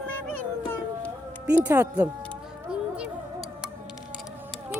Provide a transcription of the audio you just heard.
Bin tatlım. Bindim.